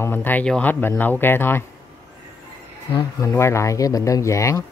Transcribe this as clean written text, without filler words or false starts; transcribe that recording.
Mình thay vô hết bình là ok thôi. Đó, mình quay lại cái bình đơn giản.